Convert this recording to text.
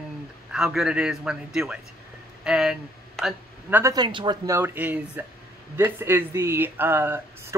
how good it is when they do it. And another thing to worth note is this is the